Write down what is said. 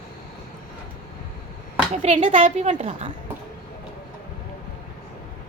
మీ friend తాగిపిమంటున్నావా?